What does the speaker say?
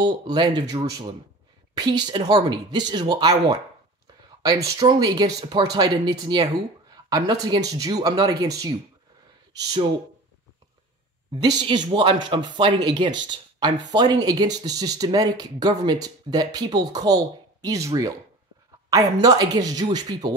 Land of Jerusalem. Peace and harmony. This is what I want. I am strongly against apartheid and Netanyahu. I'm not against Jew. I'm not against you. So, this is what I'm fighting against. I'm fighting against the systematic government that people call Israel. I am not against Jewish people.